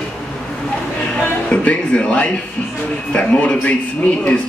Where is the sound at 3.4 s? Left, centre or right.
Left.